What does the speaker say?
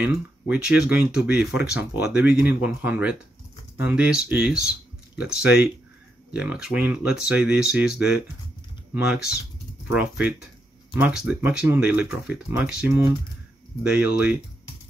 Which is going to be, for example, at the beginning 100, and this is, let's say, yeah, max win, let's say this is the max profit, maximum daily profit, maximum daily